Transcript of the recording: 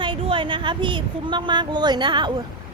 ให้ด้วยนะคะ พี่คุ้มมากๆเลยนะคะอุ๊ย